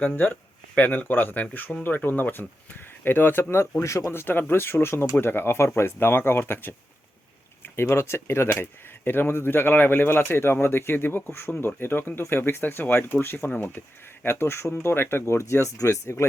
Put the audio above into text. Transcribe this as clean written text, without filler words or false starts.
Organza panel করা আছে, দেখেন কি সুন্দর একটা ওড়না পাচ্ছেন। এটা হচ্ছে আপনার 1950 টাকার ড্রেস, 1690 টাকা অফার প্রাইস, ধামাকা অফার থাকছে। এবার হচ্ছে এটা দেখাই, এটার মধ্যে দুইটা কালার অ্যাভেলেবেল আছে, এটা আমরা দেখিয়ে দিব। খুব সুন্দর, এটাও কিন্তু ফেব্রিক্স থাকছে হোয়াইট গোল্ড শিফনের মধ্যে। এত সুন্দর একটা গর্জিয়াস ড্রেস, এগুলো।